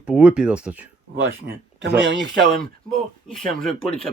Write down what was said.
Po łypie dostać. Właśnie. Temu ja nie chciałem, bo nie chciałem, żeby policja